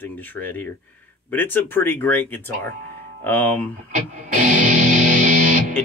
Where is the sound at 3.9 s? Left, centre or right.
Right.